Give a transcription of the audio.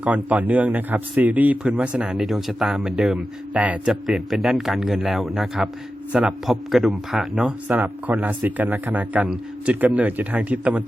กรต่อเนื่องนะครับ ซีรีส์พื้นวาสนาในดวงชะตาเหมือนเดิม แต่จะเปลี่ยนเป็นด้านการเงินแล้วนะครับ สลับภพกระดุมพระเนาะสลับคนราศีกันลัคนากัน จุดกำเนิดอยู่ทางทิศตะวัน